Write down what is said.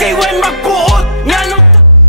Kay way magbuot ngano.